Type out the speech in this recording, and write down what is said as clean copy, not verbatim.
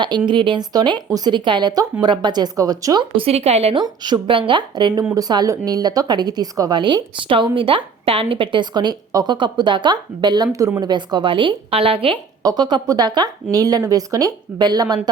ఇంగ్రీడియంట్స్తోనే ఉసిరికాయలతో మురబ్బా చేసుకోవచ్చు. ఉసిరికాయలను శుభ్రంగా 2-3 సార్లు నీళ్లతో కడిగి తీసుకోవాలి. స్టవ్ మీద ప్యాన్ని పెట్టేసుకొని ఒక కప్పు దాకా బెల్లం తురుమును వేసుకోవాలి. అలాగే ఒక కప్పు దాకా నీళ్లను వేసుకొని బెల్లం అంతా